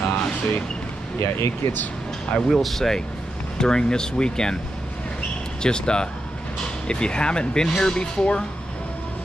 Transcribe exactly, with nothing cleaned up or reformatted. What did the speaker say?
Ah, see? Yeah, it gets, I will say, during this weekend, just uh, if you haven't been here before,